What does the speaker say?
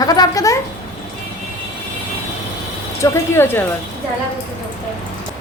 ঢাকাটা আটকে দেয়। চোখে কি হয়েছে আবার? জ্বালা করছে চোখটা।